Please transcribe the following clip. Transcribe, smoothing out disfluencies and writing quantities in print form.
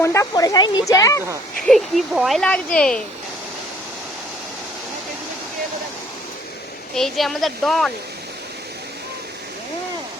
ফোনটা পড়ে যায় নিচে, কি ভয় লাগছে। এই যে আমাদের ডন।